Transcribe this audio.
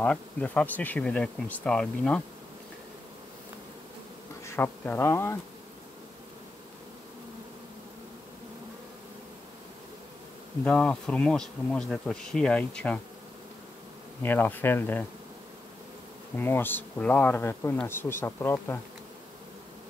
De fapt se și vede cum stă albina. 7 rame. Da, frumos, frumos de tot. Și aici e la fel de frumos, cu larve până sus aproape.